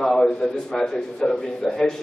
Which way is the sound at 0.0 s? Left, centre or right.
Centre.